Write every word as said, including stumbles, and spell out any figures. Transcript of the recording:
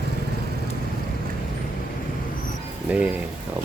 Nih.